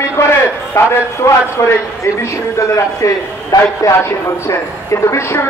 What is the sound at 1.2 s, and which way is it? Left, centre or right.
Speech, left.